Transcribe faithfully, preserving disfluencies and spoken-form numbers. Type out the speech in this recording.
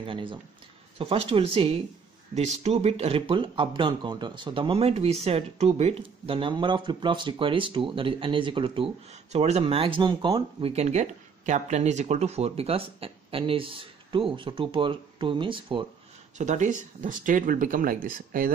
Mechanism. So first we'll see this two bit ripple up down counter. So the moment we said two bit, the number of flip-flops required is two, that is n is equal to two. So what is the maximum count we can get? Capital N is equal to four, because n is two, so two power two means four. So that is the state will become like this, either.